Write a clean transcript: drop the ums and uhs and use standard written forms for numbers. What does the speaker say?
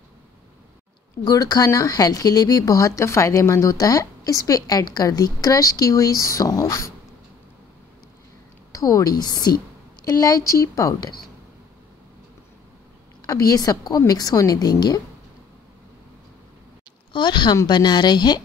गुड़ खाना हेल्थ के लिए भी बहुत फ़ायदेमंद होता है। इस पे ऐड कर दी क्रश की हुई सौंफ, थोड़ी सी इलायची पाउडर। अब ये सबको मिक्स होने देंगे और हम बना रहे हैं।